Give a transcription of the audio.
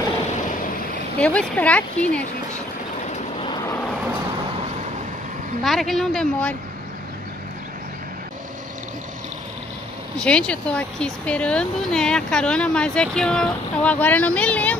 Eu vou esperar aqui, né, gente? Tomara que ele não demore. Gente, eu tô aqui esperando, né, a carona, mas é que eu agora não me lembro.